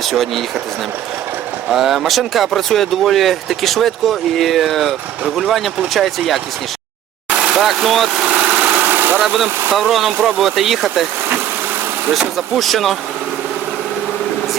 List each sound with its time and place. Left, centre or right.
0.0 s speech: centre
1.7 s speech: centre
7.5 s speech: centre
8.3 s engine: right
9.7 s speech: centre
12.5 s speech: centre